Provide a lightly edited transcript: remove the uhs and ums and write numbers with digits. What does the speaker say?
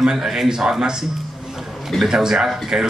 أغاني سعاد ماسي بتوزيعات كايرو.